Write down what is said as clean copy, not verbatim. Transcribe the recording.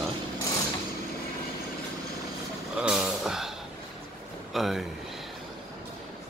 아이.